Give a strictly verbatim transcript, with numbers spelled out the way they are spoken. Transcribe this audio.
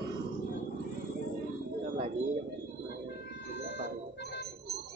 ଲାଗି।